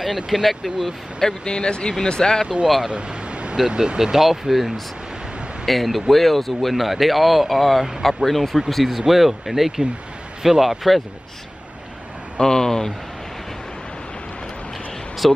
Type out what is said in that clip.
Interconnected with everything that's even inside the water. The dolphins and the whales or whatnot, they all are operating on frequencies as well, and they can feel our presence. So.